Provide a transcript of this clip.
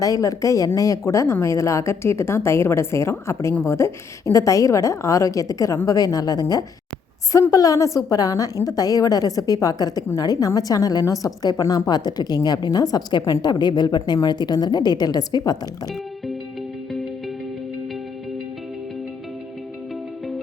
கடாயில் இருக்க எண்ணெயை கூட நம்ம இதில் அகற்றிட்டு தான் தயிர் வடை செய்கிறோம். அப்படிங்கும்போது இந்த தயிர் வடை ஆரோக்கியத்துக்கு ரொம்பவே நல்லதுங்க. சிம்பிளான சூப்பரான இந்த தயிர் வடை ரெசிபி பார்க்குறதுக்கு முன்னாடி நம்ம சேனல் இன்னும் சப்ஸ்கிரைப் பண்ணாமல் பார்த்துட்ருக்கீங்க அப்படின்னா சப்ஸ்கிரைப் பண்ணிட்டு அப்படியே பெல் பட்டனை அழுத்திட்டு வந்துருங்க. டீட்டெயில் ரெசிபி பார்த்துடலாம்.